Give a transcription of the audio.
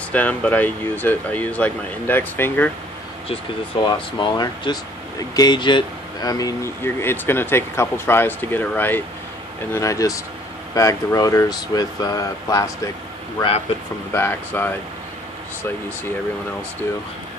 Stem, but I use it. I use like my index finger just because it's a lot smaller. Just gauge it. I mean, it's going to take a couple tries to get it right. And then I just bag the rotors with plastic, wrap it from the back side, just like you see everyone else do.